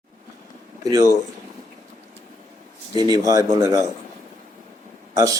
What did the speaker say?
প্রিয় দিনী ভাই বোনেরা, আজ।